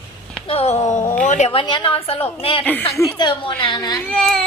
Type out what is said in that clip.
โอ้เดี๋ยววันนี้นอนสลบแน่ทุกครั้งที่เจอโมนานะ